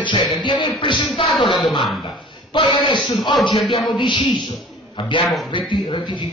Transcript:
Eccetera, di aver presentato la domanda. Poi adesso, oggi abbiamo deciso, abbiamo ratificato.